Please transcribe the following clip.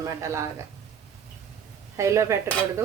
అన్నమాట. అలాగా హైలో పెట్టకూడదు.